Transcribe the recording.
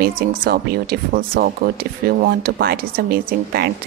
Amazing, so beautiful, so good. If you want to buy this amazing pants